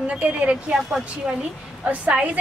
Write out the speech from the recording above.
दे रखी है आपको अच्छी वाली, और साइज।